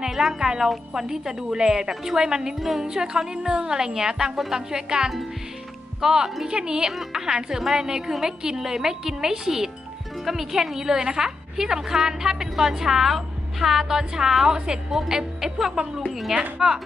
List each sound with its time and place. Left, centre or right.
0.0 s a woman's voice: centre
6.9 s a woman's voice: centre
16.5 s a woman's voice: centre